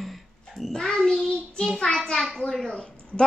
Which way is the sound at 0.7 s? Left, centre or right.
Centre.